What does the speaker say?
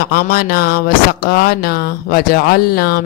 अतअमना व सकाना व जअलना।